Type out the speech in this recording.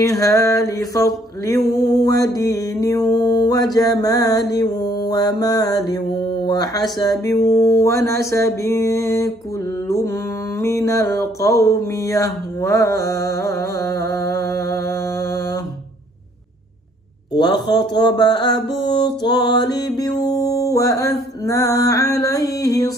لفضل ودين وجمال ومال وحسب ونسب، كل من القوم يهواه. وخطب أبو طالب وأثنى عليه.